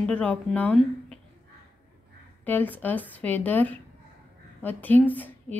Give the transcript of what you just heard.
Gender of noun tells us whether a thing.